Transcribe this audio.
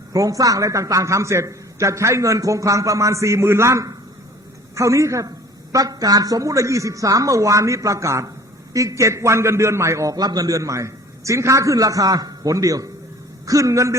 โครงสร้างอะไรต่างๆทำเสร็จ จะใช้เงินคงคลังประมาณ 40,000 ล้าน เท่านี้ครับ ประกาศสมมุติว่า23 เมื่อวานนี้ประกาศ อีก 7 วันเงินเดือนใหม่ออกรับเงินเดือนใหม่ สินค้าขึ้นราคาผลเดียว ขึ้นเงินเดือน